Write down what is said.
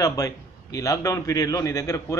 అబ్బాయి, ఈ లాక్డౌన్ పీరియడ్లో నీ దగ్గర కూర.